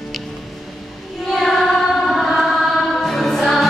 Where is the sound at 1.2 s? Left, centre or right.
Centre.